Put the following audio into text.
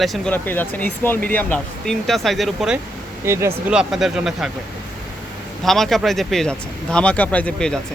কালেকশনগুলো পেয়ে যাচ্ছেন। Small, medium, large তিনটা সাইজের উপরে এই ড্রেসগুলো আপনাদের জন্য থাকবে। ধামাকা প্রাইজে পেয়ে যাচ্ছেন, ধামাকা প্রাইজে পেয়ে যাচ্ছেন।